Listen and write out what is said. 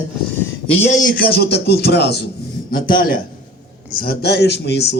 І я їй кажу таку фразу: "Наталя, згадаєш мої слова.